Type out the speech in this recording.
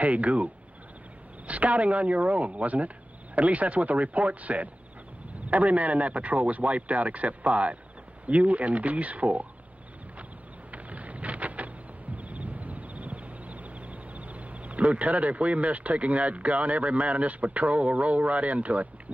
Taegu. Scouting on your own, wasn't it? At least that's what the report said. Every man in that patrol was wiped out except five. You and these four. Lieutenant, if we miss taking that gun, every man in this patrol will roll right into it.